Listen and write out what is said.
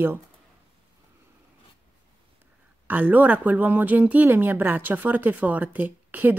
Allora quell'uomo gentile mi abbraccia forte forte. Che